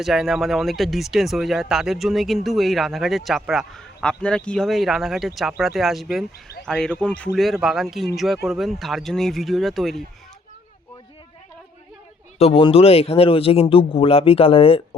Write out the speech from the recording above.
চায় না, মানে অনেকটা ডিস্টেন্স হয়ে যায়, তাদের জন্যই কিন্তু এই রানাঘাটের চাপড়া। আপনারা কীভাবে এই রানাঘাটের চাপড়াতে আসবেন আর এরকম ফুলের বাগানকে এনজয় করবেন, তার জন্য এই ভিডিওটা তৈরি। তো বন্ধুরা, এখানে রয়েছে কিন্তু গোলাপি কালারের।